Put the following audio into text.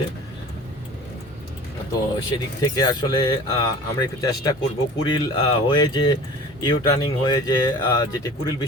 তো সেদিক থেকে আসলে আমরা একটু চেষ্টা করব কুড়িল হয়ে যে ইউটার্নিং হয়ে যে যেটি কুড়িল।